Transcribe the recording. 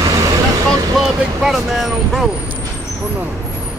That's Coach Club, big brother, man, on bro. Hold on.